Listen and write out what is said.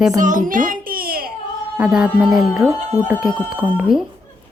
ಬಂದಿದ್ದು. ಅದಾದಮೇಲೆ ಎಲ್ಲರೂ ಊಟಕ್ಕೆ ಕುತ್ಕೊಂಡ್ವಿ.